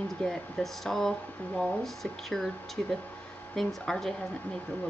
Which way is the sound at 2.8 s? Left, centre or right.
Centre.